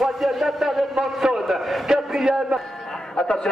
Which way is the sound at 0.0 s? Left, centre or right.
Centre.